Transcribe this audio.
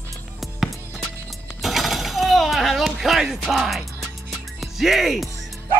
Oh, I had all kinds of time. Jeez.